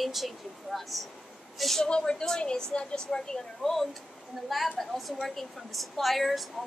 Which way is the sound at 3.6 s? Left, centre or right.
Centre.